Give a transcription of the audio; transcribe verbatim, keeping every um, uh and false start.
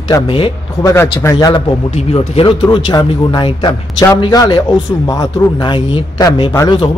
တက်မယ်ဟိုဘက်ကဂျပန်ရလဒ်ပေါ်မူတည်ပြီးတော့တကယ်လို့သူတို့ဂျာမနီကိုနိုင်တက်မယ်။ဂျာမနီကလည်းအုပ်စုမှာသူတို့နိုင်ရင်တက်မယ်။ဘာလို့လဲဆိုဟို